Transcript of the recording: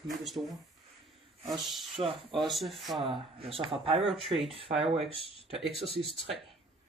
Lige det store. Og så også fra Pyrotrade Fireworks, der Exorcist 3.